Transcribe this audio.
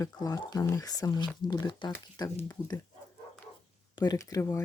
Переклад на них самих буде так і так буде. Перекриваю.